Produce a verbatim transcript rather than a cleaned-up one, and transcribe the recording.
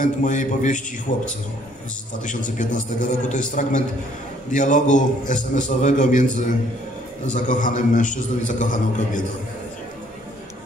Mojej powieści Chłopcy z dwa tysiące piętnastego roku. To jest fragment dialogu es em esowego między zakochanym mężczyzną i zakochaną kobietą.